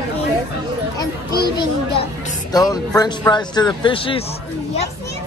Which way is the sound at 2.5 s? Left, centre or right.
Centre.